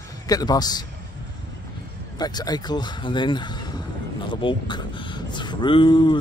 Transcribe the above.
Get the bus back to Acle and then another walk through